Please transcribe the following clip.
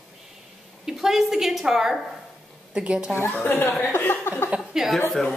He plays the guitar. The guitar? Yeah.